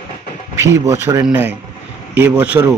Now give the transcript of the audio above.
ফি বছরের ন্যায় এবছরও।